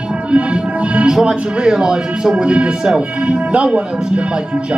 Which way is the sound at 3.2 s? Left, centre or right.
Right.